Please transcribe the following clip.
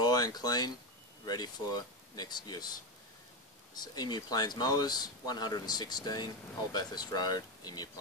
Dry and clean, ready for next use. It's Emu Plains Mowers, 116 Old Bathurst Road, Emu Plains.